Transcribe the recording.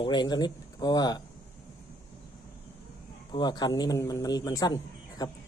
แรงสักนิดเพราะว่า คันนี้มันสั้นนะครับ